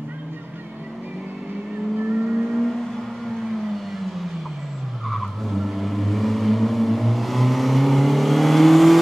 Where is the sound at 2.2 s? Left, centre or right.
Centre.